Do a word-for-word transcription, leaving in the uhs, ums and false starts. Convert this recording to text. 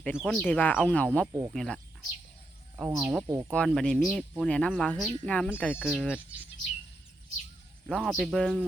เป็นคนที่ว่าเอาเหงามาปลูกนี่แหละ เอาเหงามาปลูกก่อนบัดนี้มีผู้แนะนำว่าเฮ้ยงามมันก็เกิด ลองเอาไปเบิ่ง